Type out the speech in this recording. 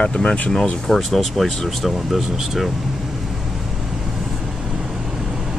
To mention those, of course, those places are still in business too.